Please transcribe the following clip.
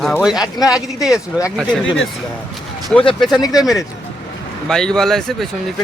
হ্যাঁ, ওই এক না, একই দিক দিয়ে এসেছিলো, একদিক দিয়ে দুজন এসেছিলো। হ্যাঁ, ও যে পেছন দিক দিয়ে মেরেছে। বাইকওয়ালা এসে পেছন দিক।